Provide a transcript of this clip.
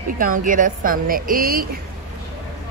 We gonna get us something to eat.